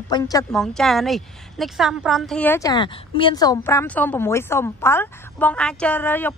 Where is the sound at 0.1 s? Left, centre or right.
Centre.